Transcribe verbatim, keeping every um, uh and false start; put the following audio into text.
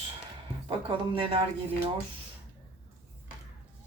Bakalım neler geliyor.